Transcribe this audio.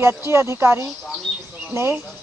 PHE अधिकारी ने।